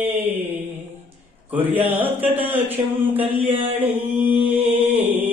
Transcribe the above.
కుర్యాత్ కటాక్షం కళ్యాణి.